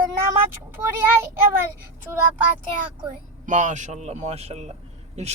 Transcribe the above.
নামাজ পড়ি আই, এবার সূরা ফাতিহা কই। মাশাআল্লাহ, মাশাআল্লাহ।